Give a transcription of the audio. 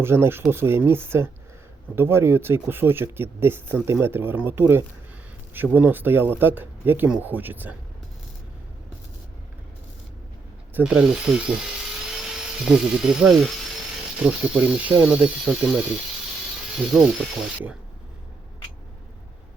Вже знайшло своє місце. Доварюю цей кусочок, ті 10 см арматури, щоб воно стояло так, як йому хочеться. Центральну стойку знизу відрізаю, трошки переміщаю на 10 см і знову прихвачую.